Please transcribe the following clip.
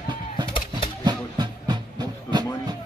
They gave us most of the money.